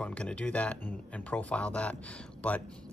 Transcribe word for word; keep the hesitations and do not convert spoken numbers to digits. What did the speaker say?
I'm gonna do that and, and profile that. But